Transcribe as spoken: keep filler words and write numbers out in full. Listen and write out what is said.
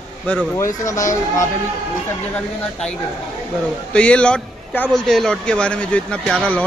बरोबर। वो ऐसे ना भाई, वहाँ पे भी वो सब जगह भी ना टाइट है। बरोबर। तो ये लॉट क्या बोलते हैं लॉट के बारे में, जो इतना प्यारा लॉट?